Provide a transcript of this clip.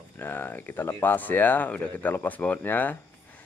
Nah, kita lepas ya, udah kita lepas bautnya.